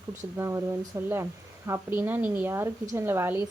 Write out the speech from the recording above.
குடிச்சிட்டு தான் வருவேன்னு சொல்ல, அப்படின்னா நீங்கள் யாரும் கிச்சனில் வேலையை.